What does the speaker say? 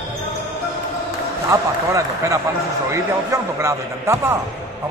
Τάπα τώρα εδώ πέρα πάνω στο Ζωήδη. Από ποιον τον Γράδο ήταν τάπα;